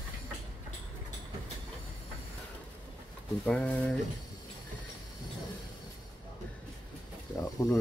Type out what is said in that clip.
굿바이. 자, 오늘.